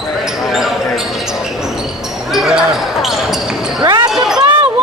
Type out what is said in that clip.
Yeah. Grab the ball.